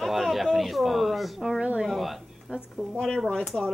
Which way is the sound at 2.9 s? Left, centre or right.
Centre.